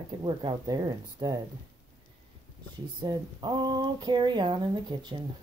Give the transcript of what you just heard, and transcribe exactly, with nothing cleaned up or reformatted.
I could work out there instead. She said, "Oh, carry on in the kitchen.